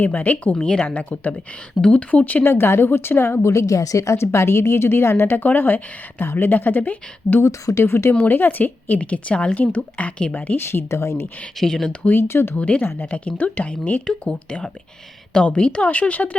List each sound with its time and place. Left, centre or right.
0.0 s a woman's voice: left
0.5 s a woman's voice: centre
2.4 s a woman's voice: left
5.4 s a woman's voice: left
7.4 s speech: left
7.9 s speech: left
8.2 s a woman's voice: left
10.7 s a woman's voice: left
11.6 s a woman's voice: centre
12.1 s speech: left
12.5 s speech: left
15.4 s speech: left